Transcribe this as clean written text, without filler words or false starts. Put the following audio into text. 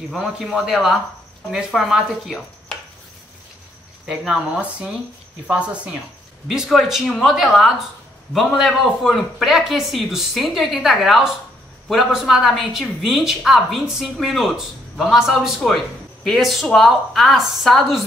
E vamos aqui modelar nesse formato aqui, ó. Pegue na mão assim e faça assim, ó. Biscoitinho modelados. Vamos levar ao forno pré-aquecido 180 graus por aproximadamente 20 a 25 minutos. Vamos assar o biscoito. Pessoal, assados.